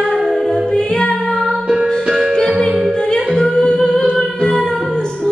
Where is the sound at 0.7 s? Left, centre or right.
Left.